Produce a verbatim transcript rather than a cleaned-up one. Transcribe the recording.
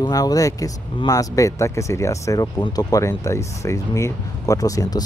Un de X más beta, que sería cero punto cuarenta y seis mil cuatrocientos.